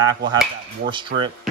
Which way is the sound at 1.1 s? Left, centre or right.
Right.